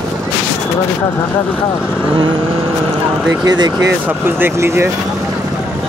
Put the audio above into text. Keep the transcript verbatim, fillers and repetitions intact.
पूरा दिखा, झंडा दिखा। देखिए देखिए सब कुछ देख लीजिए।